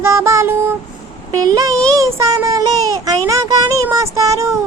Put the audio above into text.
బాలు. పెళ్ళయి సానాలే అయినా కానీ మాస్టారు.